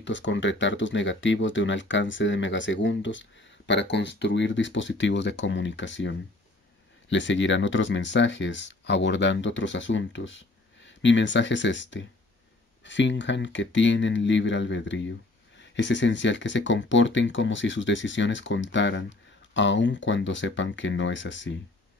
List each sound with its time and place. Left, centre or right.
0.0 s speech: left